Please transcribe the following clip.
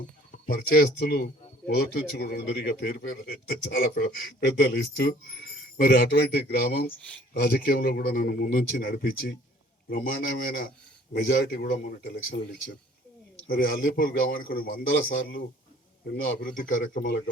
పరిచయస్తులు మొదటి నుంచి కూడా ఉండరు. ఇక పేరు పేరు చెప్తే చాలా పెద్ద లిస్టు. మరి అటువంటి గ్రామం రాజకీయంలో కూడా నన్ను ముందుంచి నడిపించి బ్రహ్మాండమైన మెజారిటీ కూడా మొన్నటి ఎలక్షన్లు ఇచ్చారు. మరి అల్లీపూర్ గ్రామానికి కొన్ని వందల సార్లు ఎన్నో అభివృద్ధి కార్యక్రమాలకు.